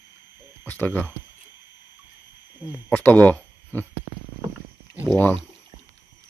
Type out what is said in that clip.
Astaga. Astaga. Buang.